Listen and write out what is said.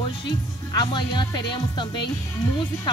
Hoje, amanhã teremos também música.